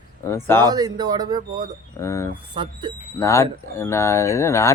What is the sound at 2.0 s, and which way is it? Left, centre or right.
Speech, centre.